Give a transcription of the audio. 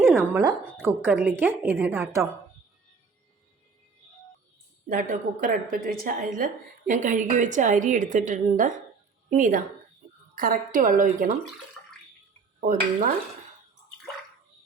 ഇനി നമ്മൾ കുക്കറിലേക്ക് ഇതിടാം കേട്ടോ. ഇതാട്ടോ കുക്കർ അടുപ്പത്ത് വെച്ച് അതിൽ ഞാൻ കഴുകി വെച്ച അരി എടുത്തിട്ടുണ്ട്. ഇനി ഇതാ കറക്റ്റ് വെള്ളം ഒഴിക്കണം. 1.